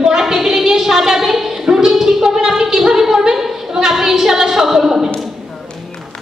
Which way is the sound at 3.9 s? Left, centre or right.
Centre.